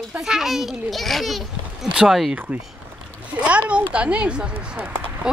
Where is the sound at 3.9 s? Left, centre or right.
Right.